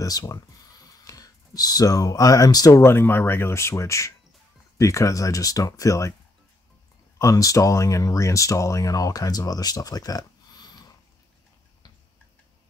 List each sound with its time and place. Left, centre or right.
0.0 s speech: left
2.8 s speech: left
7.2 s speech: left